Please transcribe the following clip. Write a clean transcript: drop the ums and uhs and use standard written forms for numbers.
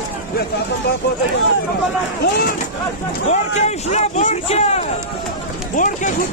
Borka ishla, borka. Borka.